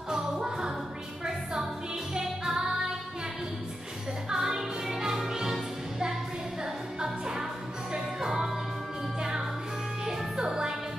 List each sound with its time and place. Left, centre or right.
0.1 s music: centre
2.1 s music: centre
4.3 s music: centre
10.0 s music: centre